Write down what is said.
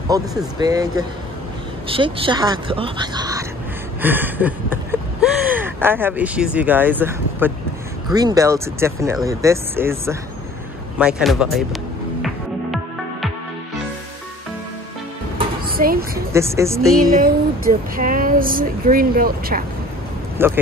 Oh, this is big. Shake Shack. Oh my God. I have issues, you guys, but Greenbelt, definitely. This is my kind of vibe. Saint This is the Nino de Paz Greenbelt Chapel. Okay.